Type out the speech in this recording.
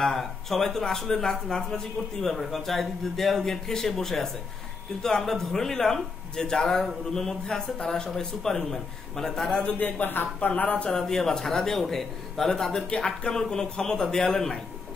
সবাই তো আসলে নাচানাচি করতেই পারবে না, কারণ চারিদিক দিয়ে দেয়াল দিয়ে ঠেসে বসে আছে। কিন্তু আমরা ধরে নিলাম যে যারা রুমের মধ্যে আছে তারা সবাই সুপার হিউম্যান, মানে তারা যদি একবার হাত পা নাড়াচাড়া দিয়ে বা ঝাড়া দিয়ে ওঠে তাহলে তাদেরকে আটকানোর কোনো ক্ষমতা দেয়ালের নাই।